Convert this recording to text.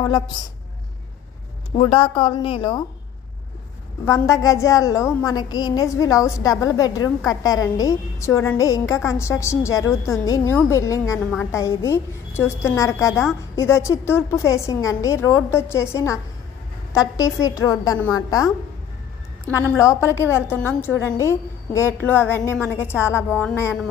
Develops VUDA కాలనీలో 100 గజాల్లో మనకి ఇండివిజువల్ house double bedroom కట్టారండి. చూడండి, ఇంకా కన్స్ట్రక్షన్ జరుగుతుంది. న్యూ బిల్డింగ్ అనమాట ఇది. చూస్తున్నారు కదా, ఇది వచ్చి తూర్పు ఫేసింగ్ అండి. రోడ్డు వచ్చేసి 30 ఫీట్ రోడ్ అనమాట. మనం లోపలికి వెళ్తున్నాం చూడండి. గేట్లు అవన్నీ మనకి చాలా బాగున్నాయి అన్నమాట.